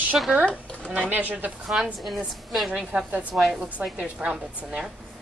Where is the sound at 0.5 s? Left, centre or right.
Left.